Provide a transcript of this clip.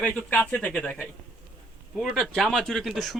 একটু কাছে থেকে দেখাই, পুরোটা জামা জুড়ে কিন্তু।